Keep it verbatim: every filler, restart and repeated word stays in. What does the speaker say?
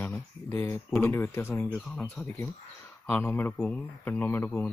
ഇത് പൂവിന്റെ വ്യത്യാസം നിങ്ങൾക്ക് കാണാൻ സാധിക്കും. ആണോമയുടെ പൂവും പെണ്ണോമയുടെ പൂവും.